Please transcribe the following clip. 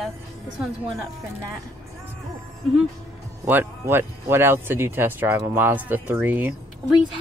This one's one up from that. What else did you test drive? A Mazda 3? We